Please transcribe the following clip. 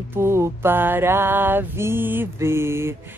Para viver.